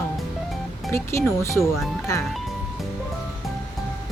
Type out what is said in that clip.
พริกขี้หนูสวนค่ะ